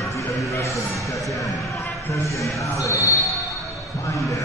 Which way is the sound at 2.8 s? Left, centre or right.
Left.